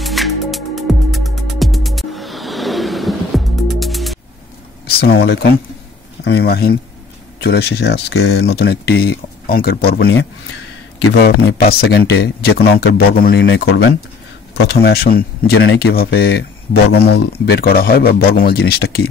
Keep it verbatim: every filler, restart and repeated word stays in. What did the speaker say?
আসসালামু আলাইকুম, আমি মাহিন চলে এসেছি আজকে নতুন একটি অঙ্কের পর্ব নিয়ে। কীভাবে আপনি পাঁচ সেকেন্ডে যে কোনো অঙ্কের বর্গমূল নির্ণয় করবেন। প্রথমে আসুন জেনে নেই কীভাবে বর্গমূল বের করা হয় বা বর্গমূল জিনিসটা কি।